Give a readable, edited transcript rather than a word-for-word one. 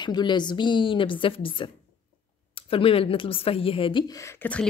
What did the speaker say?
الحمد لله زوينة بزاف بزاف. فالمهم البنات الوصفة هي هذه، كتخلي.